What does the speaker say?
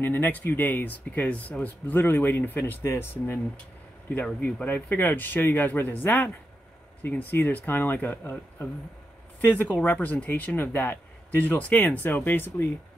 In the next few days, because I was literally waiting to finish this and then do that review. But I figured I would show you guys where this is at. So you can see there's kind of like a physical representation of that digital scan. So basically,